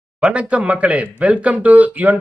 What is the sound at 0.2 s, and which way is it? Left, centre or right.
Speech, right.